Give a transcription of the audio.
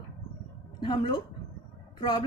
हम लोग प्रॉब्लम।